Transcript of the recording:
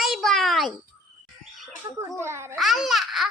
Bye bye. അല്ല.